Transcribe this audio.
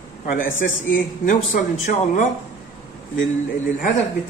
على أساس إيه نوصل ان شاء الله للهدف.